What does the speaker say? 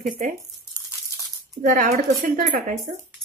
घेते, जर आवडत असेल तर टाकायचं.